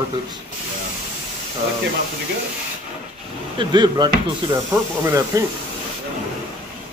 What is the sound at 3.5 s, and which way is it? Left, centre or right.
Speech, centre.